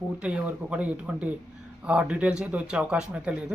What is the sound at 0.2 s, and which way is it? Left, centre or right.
Speech, centre.